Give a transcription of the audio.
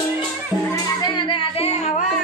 Adeng, adeng, adeng, awas.